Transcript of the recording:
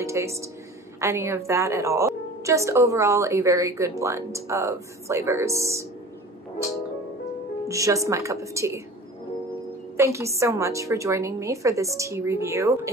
Taste any of that at all. Just overall a very good blend of flavors. Just my cup of tea. Thank you so much for joining me for this tea review.